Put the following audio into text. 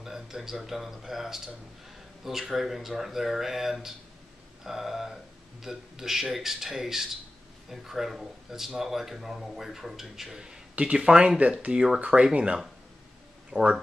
And things I've done in the past, and those cravings aren't there. And the shakes taste incredible. It's not like a normal whey protein shake. Did you find that you were craving them, or